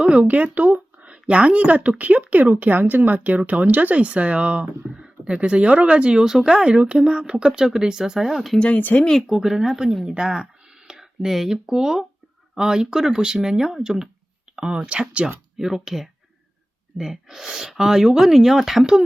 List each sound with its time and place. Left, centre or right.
0.0 s speech: right
0.6 s a sound: right
1.3 s speech: right
6.2 s speech: centre
6.5 s speech: right
8.3 s speech: centre
8.7 s speech: left
9.2 s speech: centre
14.5 s a sound: right
14.9 s speech: right
15.5 s speech: centre